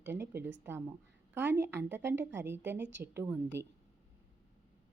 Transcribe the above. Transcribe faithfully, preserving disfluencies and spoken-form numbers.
అని పిలుస్తాము. కానీ అంతకంటే ఖరీదైన చెట్టు ఉంది.